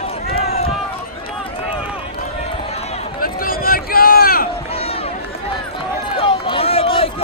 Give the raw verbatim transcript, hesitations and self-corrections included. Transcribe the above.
Let's go, Micah! All right, Micah!